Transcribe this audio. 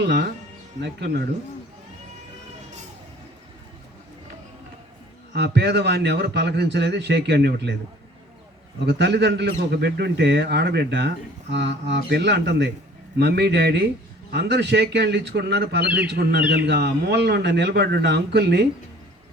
నక్కి ఉన్నాడు. ఆ పేదవాడిని ఎవరు పలకరించలేదు, షేక్ హ్యాండ్ ఇవ్వట్లేదు. ఒక తల్లిదండ్రులకు ఒక బిడ్డ ఉంటే ఆడబిడ్డ, ఆ పిల్ల అంటుంది, మమ్మీ డాడీ అందరూ షేక్ హ్యాండ్లు ఇచ్చుకుంటున్నారు, పలకరించుకుంటున్నారు, కనుక ఆ మూలలో ఉన్న నిలబడి ఉన్న అంకుల్ని.